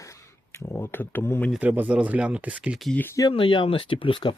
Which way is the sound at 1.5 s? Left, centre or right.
Right.